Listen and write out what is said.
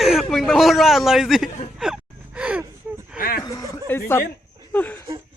มึงต้องพูดว่าอะไรสิ ไอ้สัตว์ หนึ่งชิ้น